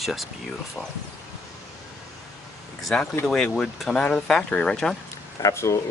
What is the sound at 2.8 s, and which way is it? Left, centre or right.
Speech, centre.